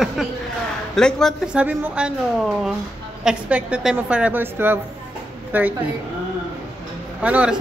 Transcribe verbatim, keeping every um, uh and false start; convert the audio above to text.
Like what, sabi mo ano, expected time of arrival is twelve thirty. Ano oras?